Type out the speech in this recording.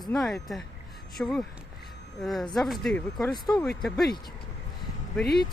Знаєте, що ви завжди використовуєте, беріть. Беріть.